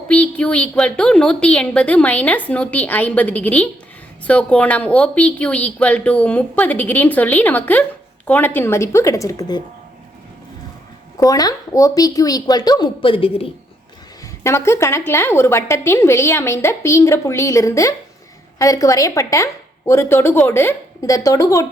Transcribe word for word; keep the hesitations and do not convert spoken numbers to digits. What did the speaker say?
O P Q equal to நூற்றி எண்பது minus நூற்றி ஐம்பது டிகிரி. ஸோ கோணம் ஓபிக்யூ ஈக்குவல் டு முப்பது டிகிரின்னு சொல்லி நமக்கு கோணத்தின் மதிப்பு கிடைச்சிருக்குது. கோணம் ஓபிக்யூ ஈக்குவல் டு முப்பது டிகிரி. நமக்கு கணக்கில் ஒரு வட்டத்தின் வெளியே அமைந்த பிங்கிற புள்ளியிலிருந்து அதற்கு வரையப்பட்ட ஒரு தொடுகோடு, இந்த தொடுகோட்டு.